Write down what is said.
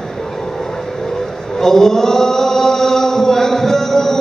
الله أكبر.